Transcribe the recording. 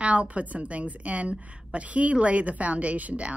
out, put some things in, but he laid the foundation down.